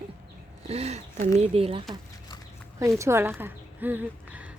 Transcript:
ตอนนี้ดีแล้วค่ะ ค่อยชั่วแล้วค่ะ